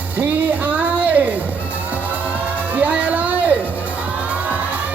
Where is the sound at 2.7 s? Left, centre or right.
Right.